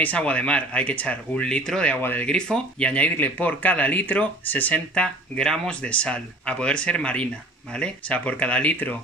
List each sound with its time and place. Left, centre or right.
0.0 s speech: centre